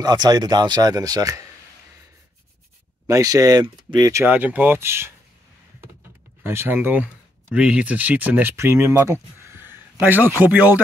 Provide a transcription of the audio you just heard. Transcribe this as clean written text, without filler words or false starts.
I'll tell you the downside in a sec. Nice rear charging ports. Nice handle. Reheated seats in this premium model. Nice little cubby holder.